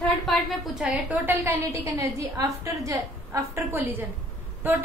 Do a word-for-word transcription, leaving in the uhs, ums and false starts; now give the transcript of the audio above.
Third part में पूछा गया total kinetic energy after after collision. Total.